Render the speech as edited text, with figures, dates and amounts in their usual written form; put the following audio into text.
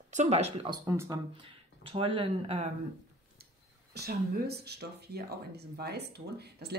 Zum Beispiel aus unserem tollen Charmeuse-Stoff hier, auch in diesem Weißton. Das